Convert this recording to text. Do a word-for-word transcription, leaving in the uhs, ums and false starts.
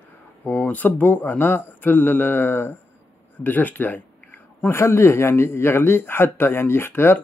ونصبو هنا في الدجاج تاعي ونخليه يعني يغلي حتى يعني يختار.